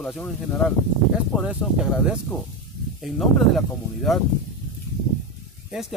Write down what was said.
Población en general. Es por eso que agradezco en nombre de la comunidad este